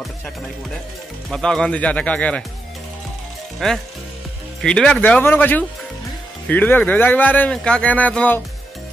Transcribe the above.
बहुत अच्छा ट्राइपॉड है। बताओ गांधी चाचा क्या कह रहे हैं? फीडबैक दो अपनो कछु, फीडबैक दो जाके बारे में क्या कहना है तुम्हारा?